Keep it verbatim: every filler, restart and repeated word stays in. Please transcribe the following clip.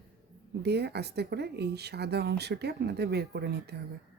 দিয়ে আস্তে করে এই সাদা অংশটি আপনাদের বের করে নিতে হবে।